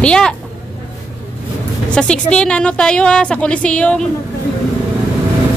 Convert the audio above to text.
Diya. Sa 16, ano tayo ha, sa Coliseum.